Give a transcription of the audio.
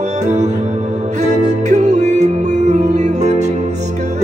Heaven can wait, we're only watching the sky.